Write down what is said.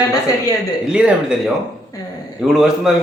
தெரியாது. இல்லைன்னா எப்படி தெரியும்? இவ்வளோ வருஷமா.